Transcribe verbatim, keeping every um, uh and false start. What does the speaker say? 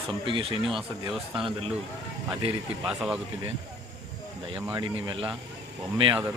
ಸಂಪಿಗೆ ಶ್ರೀನಿವಾಸ ದೇವಸ್ಥಾನದಲ್ಲೂ ಅದೇ ರೀತಿ ಭಾಸವಾಗುತ್ತಿದೆ. ದಯಮಾಡಿ ನೀವೆಲ್ಲ ಒಮ್ಮೆಯಾದರೂ.